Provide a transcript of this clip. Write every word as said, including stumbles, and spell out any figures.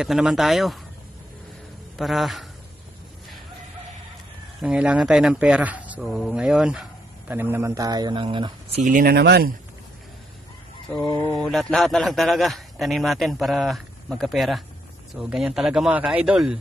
Na naman tayo para nangailangan tayo ng pera. So ngayon, tanim naman tayo ng ano, sili na naman. So lahat-lahat na lang talaga tanim natin para magkapera. So ganyan talaga mga ka-idol.